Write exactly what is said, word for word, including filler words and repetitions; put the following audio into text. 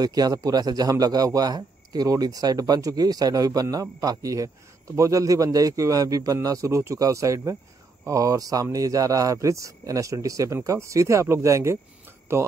देखिए यहाँ से पूरा ऐसा जाम लगा हुआ है कि रोड इस साइड बन चुकी है, इस साइड में अभी बनना बाकी है, तो बहुत जल्दी बन जाएगी क्योंकि वहाँ भी बनना शुरू हो चुका है उस साइड में। और सामने ये जा रहा है bridge N H twenty seven का, सीधे आप लोग जाएंगे तो।